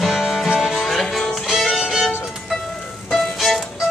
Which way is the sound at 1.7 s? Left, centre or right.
Centre.